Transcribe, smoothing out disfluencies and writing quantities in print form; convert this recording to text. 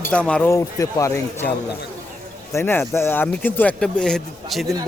দাম আরও উঠতে পারে ইনশাল্লাহ, তাই না? আমি কিন্তু একটা সেদিন।